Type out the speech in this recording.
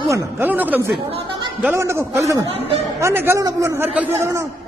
පුළුවන් නම් ගලවන්නකෝ තමුසේ. ගලවන්නකෝ කලිසම. අනේ ගලවන්න පුළුවන් හරි කලිසම ගලවනවා.